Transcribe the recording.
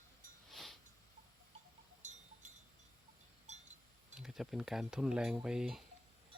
ก็จะเป็นการทุ่นแรงไป